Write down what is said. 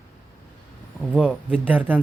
व विद्यार्थ्यां.